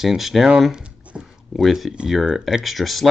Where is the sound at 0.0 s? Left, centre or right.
Centre.